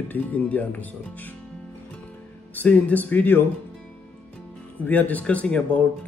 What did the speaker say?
In Dhyan Research. See, in this video, we are discussing about